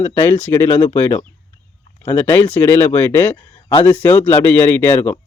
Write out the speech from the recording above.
அந்த டைல்ஸுக்கு இடையில வந்து போயிடும். அந்த டைல்ஸுக்கு இடையில போயிட்டு அது செவுத்துல அப்படியே ஏறிக்கிட்டே இருக்கும்.